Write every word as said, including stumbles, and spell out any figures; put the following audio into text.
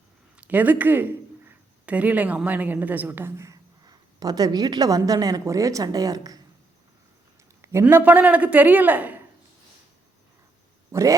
எதுக்கு தெரியல. எங்கள் அம்மா எனக்கு எண்ணெய் தேய்ச்சி விட்டாங்க. பார்த்தா வீட்டில் வந்தோன்னே எனக்கு ஒரே சண்டையாக இருக்குது. என்ன பண்ணணும்னு எனக்கு தெரியலை. ஒரே.